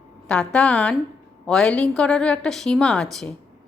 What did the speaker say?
Tatan, oiling করারও একটা সীমা আছে।